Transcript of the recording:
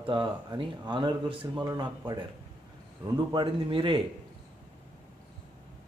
అని ఆనర్ గురు సినిమాలో నాకు పాడారు. రెండు పాడింది మీరే.